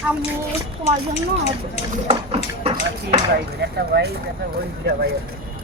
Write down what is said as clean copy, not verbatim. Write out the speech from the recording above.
আম্মু তোমার জন্য। তিন ভাই বোন, একটা ভাই, একটা বোন, দুটা ভাই আছে।